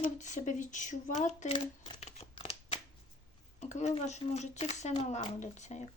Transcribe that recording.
Будете себе відчувати, коли в вашому житті все налагодиться? Як